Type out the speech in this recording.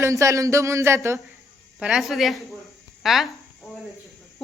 चालून चालून दमून जातो, पण असू द्या. हा.